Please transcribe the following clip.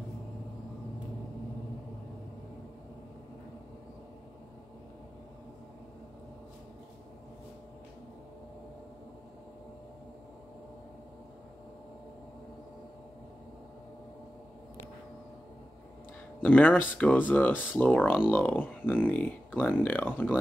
The Meris goes slower on low than the Glendale. The